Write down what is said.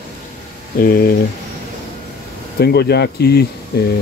Tengo ya aquí.